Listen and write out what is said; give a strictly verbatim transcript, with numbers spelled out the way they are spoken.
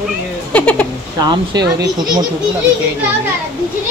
शाम से हो रही छुटमुट छुटमुट, अभी तेज हो रही है।